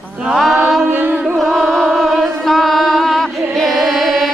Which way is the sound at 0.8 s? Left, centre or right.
Right.